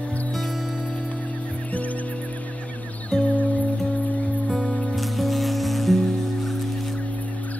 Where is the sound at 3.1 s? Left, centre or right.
Left.